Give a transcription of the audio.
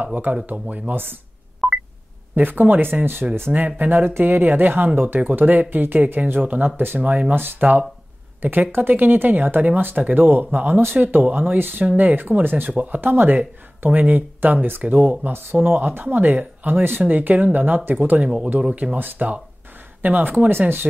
わかると思います。で、福森選手ですね、ペナルティエリアでハンドということで PK 献上となってしまいました。で、結果的に手に当たりましたけど、あのシュートをあの一瞬で福森選手こう頭で止めに行ったんですけど、その頭であの一瞬でいけるんだなっていうことにも驚きました。で、福森選手